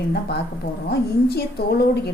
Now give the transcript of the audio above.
தான் பார்க்க போகிறோம். இஞ்சியை தோலோடு.